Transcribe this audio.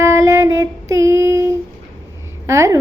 నెత్తి.